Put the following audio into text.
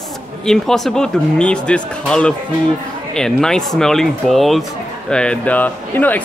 Impossible to miss this colorful and nice smelling balls, and you know,